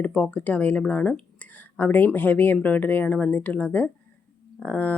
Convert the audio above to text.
Pocket available ആണ്. അവിടെയും heavy embroidery ആണ് വന്നിട്ടുള്ളത്.